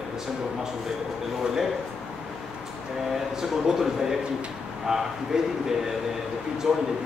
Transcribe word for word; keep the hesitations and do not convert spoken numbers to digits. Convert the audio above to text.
the center of mass of the, of the lower leg. Uh, the second button is directly uh, activating the, the, the P joint, the